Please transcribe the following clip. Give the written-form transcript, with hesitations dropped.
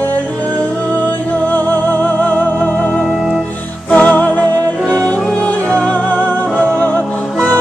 Alleluia. Alleluia.